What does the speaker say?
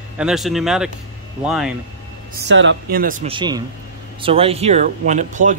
And there's a pneumatic line set up in this machine. So right here, when it plugs